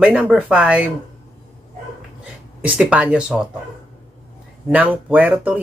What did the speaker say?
My number 5, Estefania Soto ng Puerto.